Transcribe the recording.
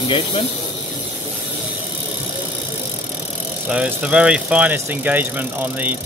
Engagement. So it's the very finest engagement on the